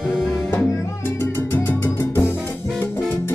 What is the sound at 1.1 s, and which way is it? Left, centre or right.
Music, left.